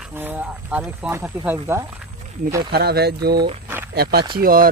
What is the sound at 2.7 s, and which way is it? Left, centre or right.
Speech, right.